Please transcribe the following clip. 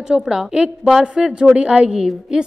चोपड़ा एक बार फिर जोड़ी आएगी। इस।